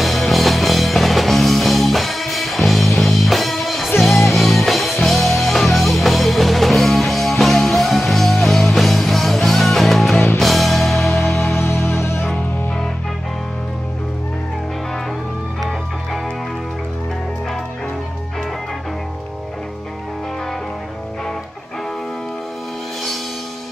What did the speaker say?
Say it ain't so. My love is a lie.